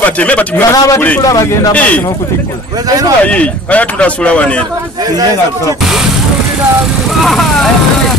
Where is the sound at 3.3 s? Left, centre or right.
Left.